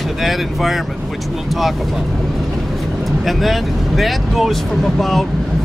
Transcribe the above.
To that environment, which we'll talk about. And then that goes from about